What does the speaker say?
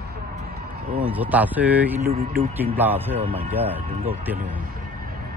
Ntxuav tas xwb ib lub dub ci nplas xwb, oh my God, zoo nkauj tiag li.